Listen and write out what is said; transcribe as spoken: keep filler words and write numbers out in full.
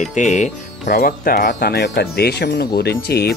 అయితే ప్రవక్త తన యొక్క దేశమును గురించి.